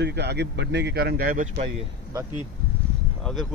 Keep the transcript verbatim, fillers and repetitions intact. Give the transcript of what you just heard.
आगे बढ़ने के कारण गाय बच पाई है। बाकी अगर।